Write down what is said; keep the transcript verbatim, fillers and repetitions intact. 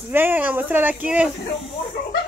Vengan a mostrar aquí, ven.